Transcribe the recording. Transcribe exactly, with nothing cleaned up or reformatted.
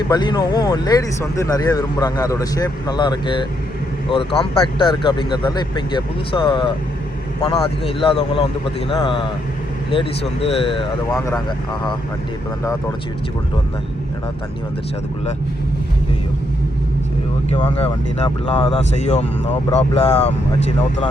பலேனோவும் ladies வந்து நிறைய விரும்புகிறாங்க. அதோட ஷேப் நல்லா இருக்குது, ஒரு காம்பேக்டாக இருக்குது அப்படிங்கிறதால இப்போ இங்கே புதுசாக பணம் அதிகம் இல்லாதவங்களாம் வந்து பார்த்திங்கன்னா லேடிஸ் வந்து அதை வாங்குறாங்க. ஆஹா, வண்டி இப்போ தான்டா தொடச்சி இடிச்சு கொண்டு வந்தேன், ஏன்னா தண்ணி வந்துருச்சு அதுக்குள்ளே. ஐயோ, சரி ஓகே வாங்க. வண்டினா அப்படிலாம் தான் செய்யும், நோ ப்ராப்ளம். வச்சு நவுத்தலாம்.